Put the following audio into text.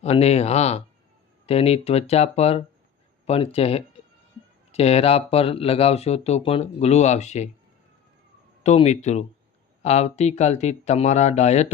અને હા, તેની ત્વચા પર પણ, ચહેરા પર લગાવશો તો પણ ગ્લો આવશે. તો મિત્રો, આવતીકાલથી તમારા ડાયટ.